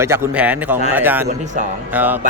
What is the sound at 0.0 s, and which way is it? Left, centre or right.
A man's voice, centre.